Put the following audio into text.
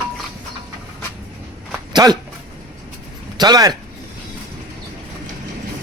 चल चल बाहेर.